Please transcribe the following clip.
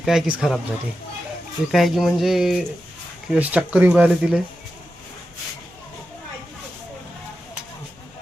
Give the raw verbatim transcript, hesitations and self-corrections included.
एकाएकीच खराब झाली. एकाएकी म्हणजे की अशी चक्कर येऊ राहिले तिले.